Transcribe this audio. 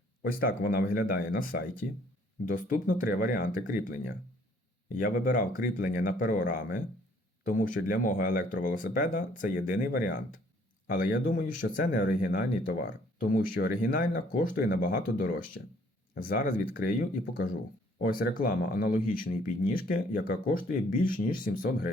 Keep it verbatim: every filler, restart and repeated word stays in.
Ось так вона виглядає на сайті. Доступно три варіанти кріплення. Я вибирав кріплення на перо рами, тому що для мого електровелосипеда це єдиний варіант. Але я думаю, що це не оригінальний товар, тому що оригінальна коштує набагато дорожче. Зараз відкрию і покажу. Ось реклама аналогічної підніжки, яка коштує більш ніж сімсот гривень.